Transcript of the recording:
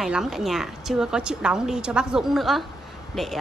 Lắm cả nhà, chưa có chịu đóng đi cho bác Dũng nữa. Để.